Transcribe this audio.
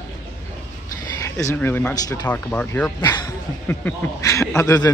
Isn't really much to talk about here other than